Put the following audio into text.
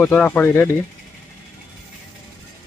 ચોરાફળી ready.